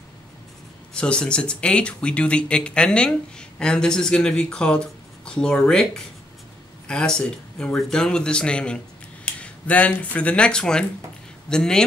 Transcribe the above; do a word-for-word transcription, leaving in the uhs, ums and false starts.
So since it's eight, we do the ic ending, and this is gonna be called chloric acid. And we're done with this naming. Then for the next one, the name